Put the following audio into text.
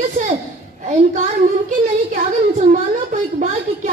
से इनकार मुमकिन नहीं कि अगर मुसलमानों को इकबाल की।